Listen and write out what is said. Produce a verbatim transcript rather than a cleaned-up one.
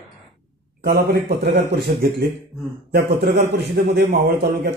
काल आपण एक पत्रकार परिषद घेतली. त्या पत्रकार परिषदेमध्ये मावळ तालुक्यात.